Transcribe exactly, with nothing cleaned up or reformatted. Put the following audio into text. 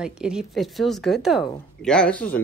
Like it, it feels good though. Yeah, this is a